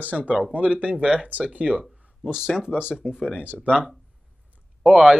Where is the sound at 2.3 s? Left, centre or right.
Centre.